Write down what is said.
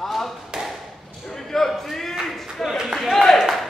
Here we go, Teach!